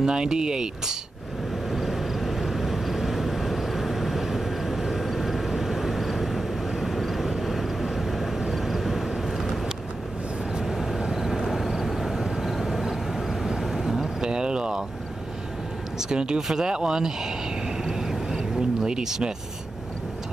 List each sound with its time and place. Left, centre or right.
0.0 s speech: right
1.7 s vehicle: centre
10.6 s vehicle: centre
14.2 s vehicle: right
16.0 s speech: right
16.3 s speech: centre
16.6 s speech: right
17.8 s vehicle: centre
18.6 s a sound: right